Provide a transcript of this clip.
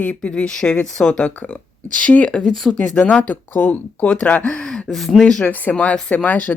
Підвищує відсоток, чи відсутність донату, котра знижує все майже.